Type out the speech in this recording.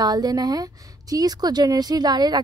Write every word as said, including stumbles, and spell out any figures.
डाल देना है। चीज़ को जनरसली डालें।